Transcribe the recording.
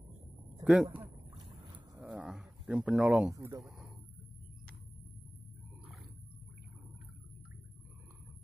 Oke. Tim penyolong.